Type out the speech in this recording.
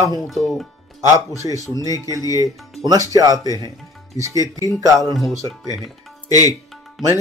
हूं तो आप उसे सुनने के लिए पुनश्च आते हैं। इसके तीन कारण हो सकते हैं। एक, मैंने